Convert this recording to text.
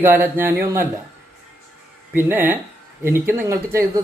ത്രികാലജ്ഞാനിയൊന്നല്ല. പിന്നെ എനിക്ക് നിങ്ങൾക്ക് ചെയ്ത്